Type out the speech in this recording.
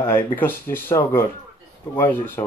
8 because it is so good. But why is it so